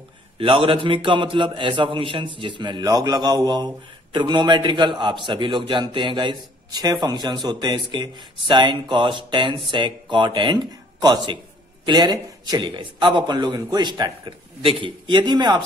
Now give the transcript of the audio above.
Logarithmic का मतलब ऐसा फंक्शन जिसमें लॉग लगा हुआ हो। ट्रिग्नोमेट्रिकल आप सभी लोग जानते हैं गाइस, 6 फंक्शंस होते हैं इसके, sine, cos, tan, sec, cot and cosec. Clear है? चलिए गाइस अब अपन लोग इनको स्टार्ट करते हैं। देखिए यदि मैं आप